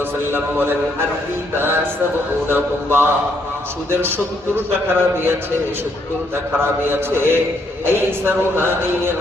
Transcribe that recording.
ওয়াসাল্লাম বলেন, আর-রিবা সাবউনা হুবা, সুদের 70টা খারাপি আছে, 70টা খারাপি আছে। আইসারুহা।